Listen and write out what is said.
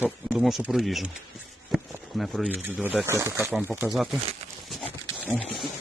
Думав, що проріжу. Не проріжу, доведеться якось так вам показати. О.